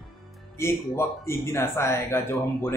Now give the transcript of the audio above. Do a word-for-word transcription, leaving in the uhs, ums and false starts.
एक वक्त, एक दिन ऐसा आएगा जब हम बोलेंगे।